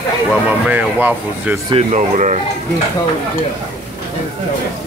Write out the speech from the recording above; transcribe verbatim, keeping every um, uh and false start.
While my man Waffles just sitting over there. Get cold, yeah.